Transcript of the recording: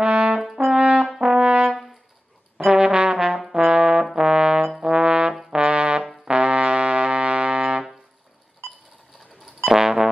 (no speech)